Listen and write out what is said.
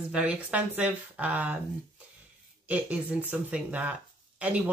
It's very expensive. It isn't something that anyone